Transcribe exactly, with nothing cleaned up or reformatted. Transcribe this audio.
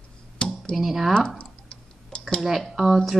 Print it out. Collect all three.